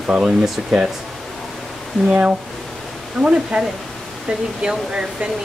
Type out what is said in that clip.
Following Mr. Cat. Meow. I want to pet it, but he'd yell or offend me.